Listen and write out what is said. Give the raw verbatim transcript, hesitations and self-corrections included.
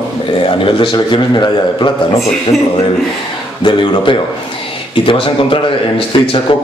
Eh, a nivel de selecciones, medalla de plata, ¿no? Por ejemplo, del, del europeo. Y te vas a encontrar en este Itxako.